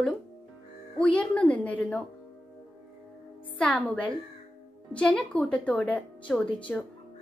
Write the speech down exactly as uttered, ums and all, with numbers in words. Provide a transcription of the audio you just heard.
ഉയർന്നു നിന്നിരുന്നു. സാമുവേൽ ജനക്കൂട്ടത്തോട് ചോദിച്ചു.